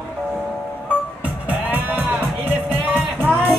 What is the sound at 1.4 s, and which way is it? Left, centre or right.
Music, right.